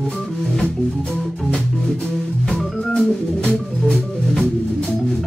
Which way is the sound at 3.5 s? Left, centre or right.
Centre.